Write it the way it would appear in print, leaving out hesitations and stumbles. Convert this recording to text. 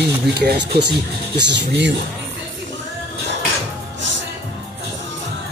Weak ass pussy. This is for you.